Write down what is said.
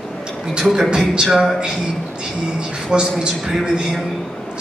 We took a picture. He forced me to pray with him.